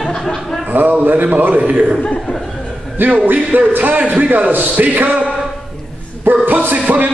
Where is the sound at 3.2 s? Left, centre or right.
Right.